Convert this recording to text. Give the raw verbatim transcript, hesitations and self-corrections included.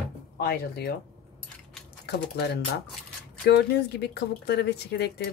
ayrılıyor kabuklarından. Gördüğünüz gibi kabukları ve çekirdekleri.